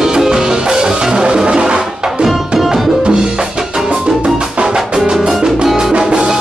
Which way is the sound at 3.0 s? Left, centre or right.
Right.